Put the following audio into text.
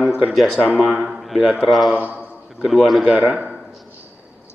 Kerjasama bilateral kedua negara.